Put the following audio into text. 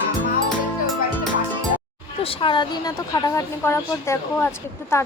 তো সারাদিন এত খাটাখাটনি করার পর দেখো আজকে একটু।